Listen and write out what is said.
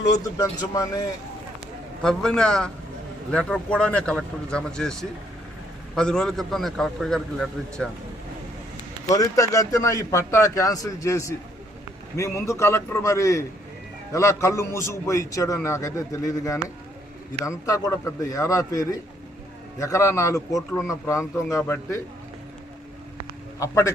లోతు పెంచమని తవ్విన లెటర్ కూడా నేను కలెక్టర్కి జమ చేసి 10 రోజుల క్రితం నేను కలెక్టర్ గారికి లెటర్ ఇచ్చాను. త్వరితగతిన ఈ పట్టా క్యాన్సిల్ చేసి మీ ముందు కలెక్టర్ మరి ఎలా కళ్ళు మూసుకుపోయి ఇచ్చాడో నాకైతే తెలియదు, కానీ ఇదంతా కూడా పెద్ద ఏరాఫేరి. ఎకరా 4 కోట్లున్న ప్రాంతం కాబట్టి అప్పటి.